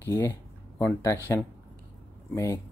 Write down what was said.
कि ये कॉन्ट्रैक्शन में।